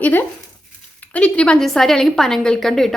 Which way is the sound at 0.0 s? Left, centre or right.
Left.